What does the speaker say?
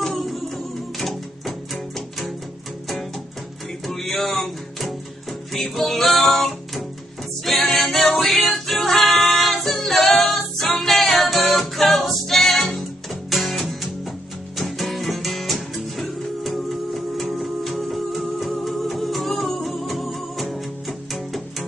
People young, people old, spinning their wheels through highs and lows, some never coasting.